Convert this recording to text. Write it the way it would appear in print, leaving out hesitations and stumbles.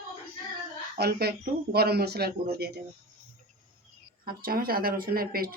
অল্প একটু গরম মশলার গুঁড়ো দিয়ে দেবো। হাফ চামচ আদা রসুনের পেস্ট।